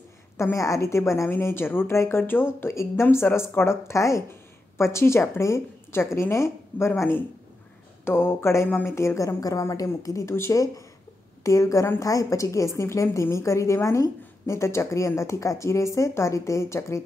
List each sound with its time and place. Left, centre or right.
0.4 s speech: left
1.3 s speech: left
2.7 s speech: left
8.0 s a woman's voice: left
10.2 s speech: left
11.4 s a woman's voice: left